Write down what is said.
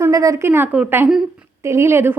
ఉండేసరికి నాకు టైం తెలియలేదు.